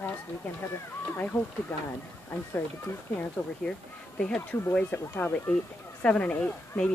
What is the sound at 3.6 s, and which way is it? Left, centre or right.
Speech, centre.